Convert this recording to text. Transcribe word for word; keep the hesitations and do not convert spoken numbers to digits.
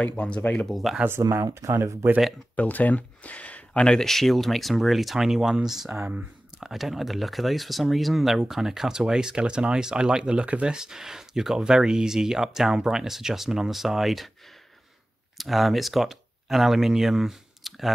Ones available that has the mount kind of with it built in. I know that Shield makes some really tiny ones. Um, I don't like the look of those for some reason. They're all kind of cut away, skeletonized. I like the look of this. You've got a very easy up-down brightness adjustment on the side. Um, it's got an aluminium